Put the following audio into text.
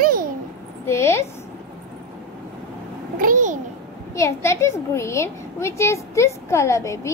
Green. This? Green. Yes, that is green. Which is this color, baby?